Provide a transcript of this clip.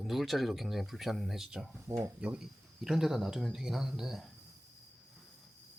누울 자리도 굉장히 불편해지죠. 뭐 여기 이런 데다 놔두면 되긴 하는데.